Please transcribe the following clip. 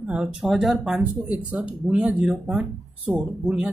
6561 ગુણ્યા 0.16 ગુણ્યા.